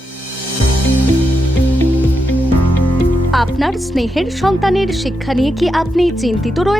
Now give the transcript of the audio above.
আপনার স্নেহের সন্তানের শিক্ষা নিয়ে কি আপনি চিন্তিত?